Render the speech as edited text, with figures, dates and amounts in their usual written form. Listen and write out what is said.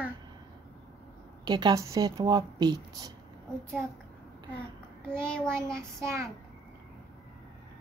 Ke ka fet won beach? Ua chok play won na sand.